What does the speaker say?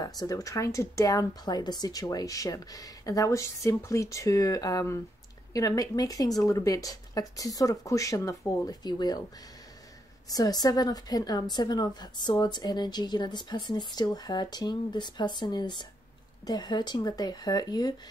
So they were trying to downplay the situation, and that was simply to, you know, make things a little bit, like, to sort of cushion the fall, if you will. So Seven of Swords energy, you know, this person is still hurting. This person is, they're hurting that they hurt you.